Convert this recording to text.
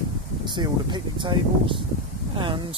You can see all the picnic tables and